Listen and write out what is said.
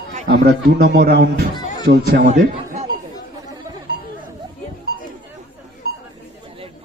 আমরা 2 নম্বর রাউন্ড চলছে আমাদের।